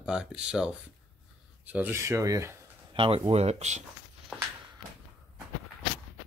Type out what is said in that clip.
Pipe itself. So I'll just show you how it works.